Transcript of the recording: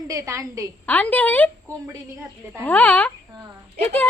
अंडे अंडे. अंडे आहेत. कोंबडीने घातले. हा. किती?